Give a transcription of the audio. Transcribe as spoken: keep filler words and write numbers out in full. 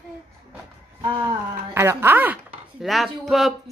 Ah, Alors, ah, la pop.